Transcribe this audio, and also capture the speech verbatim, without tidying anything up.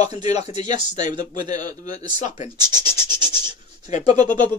I can do like I did yesterday with the, with the, with the slapping. So go.